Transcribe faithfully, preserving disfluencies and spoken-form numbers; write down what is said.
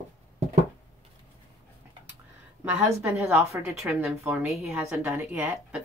My husband has offered to trim them for me. He hasn't done it yet, but